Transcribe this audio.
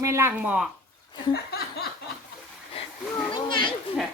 ไม่ล้างหม้อ